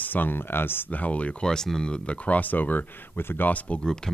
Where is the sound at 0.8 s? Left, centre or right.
Left.